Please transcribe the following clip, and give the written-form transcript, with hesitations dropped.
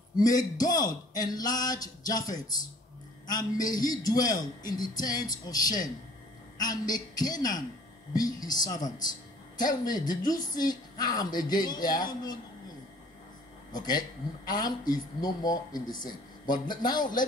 May God enlarge Japheth, and may he dwell in the tents of Shem, and may Canaan be his servant. Tell me, did you see Ham again here? No. Okay, Ham is no more in the same. But now let